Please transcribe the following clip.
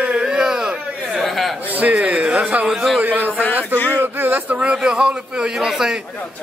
Yeah. Shit, that's how we do it, you know what I'm saying? That's the real deal. That's the real deal Holyfield, you know what I'm saying?